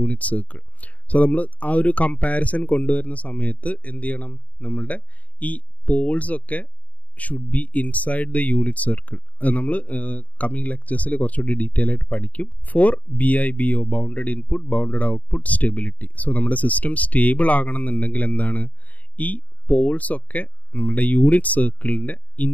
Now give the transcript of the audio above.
Unit circle. So നമ്മൾ ആ ഒരു കമ്പാരിസൺ കൊണ്ടുവരുന്ന സമയത്ത് എന്ത് ചെയ്യണം? നമ്മളുടെ ഈ പോൾസൊക്കെ should be inside the unit circle. അത് നമ്മൾ കമ്മിങ് ലെക്ചേഴ്സിൽ കുറച്ചുകൂടി ഡീറ്റെയിൽ ആയിട്ട് പഠിക്കും. For BIBO, bounded input bounded output stability. So നമ്മുടെ സിസ്റ്റം സ്റ്റേബിൾ ആകണമെന്നുണ്ടെങ്കിൽ എന്താണ്? ഈ പോൾസൊക്കെ നമ്മുടെ യൂണിറ്റ് സർക്കിളിന്റെ